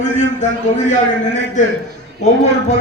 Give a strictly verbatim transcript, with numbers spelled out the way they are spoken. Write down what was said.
தொகுதியும் தன் தொகுதியாக நினைத்து ஒவ்வொரு.